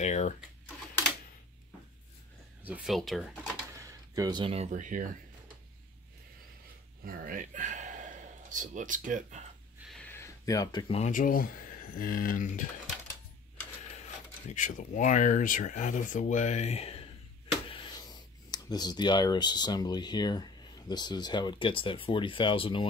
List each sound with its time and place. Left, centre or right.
0.0 s typing: left
2.6 s speech: centre
3.7 s speech: centre; by 5.1 s right
7.1 s speech: right
9.8 s speech: centre; by 12.6 s left
14.5 s speech: left